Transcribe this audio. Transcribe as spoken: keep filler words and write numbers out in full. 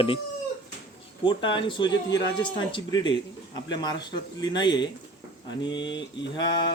कोटा आणि सोजत ही राजस्थानची ब्रीड आहे, आपल्या महाराष्ट्रातली नाही आहे आणि ह्या.